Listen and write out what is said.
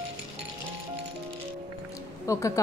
ఒక